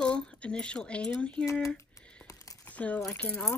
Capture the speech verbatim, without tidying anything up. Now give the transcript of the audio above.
Initial A on here, so I can also